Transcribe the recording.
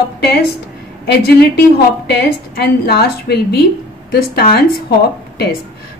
Test, agility hop test, and last will be the stance hop test.